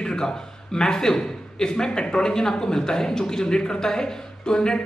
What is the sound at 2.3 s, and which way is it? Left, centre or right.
A woman's voice, centre.